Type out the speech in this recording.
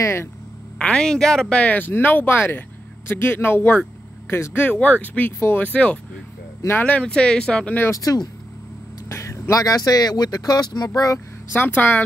I ain't gotta bash nobody to get no work, because good work speak for itself. Now let me tell you something else too. Like I said with the customer, bro, sometimes